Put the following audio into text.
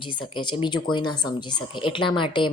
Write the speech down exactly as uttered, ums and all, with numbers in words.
શકે છે, બીજું કોઈ ના સમજી શકે. એટલા માટે.